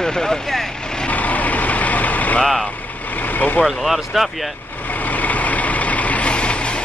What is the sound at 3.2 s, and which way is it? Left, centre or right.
Vehicle, left.